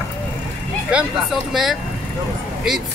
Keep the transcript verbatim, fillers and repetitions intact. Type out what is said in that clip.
Come to São Tomé. It's